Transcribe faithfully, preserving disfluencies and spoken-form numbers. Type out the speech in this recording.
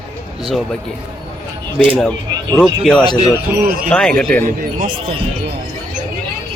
જો બાકી બે ના રૂપ કેવા છે, જો, કાંઈ ઘટે નહીં. મસ્ત છે.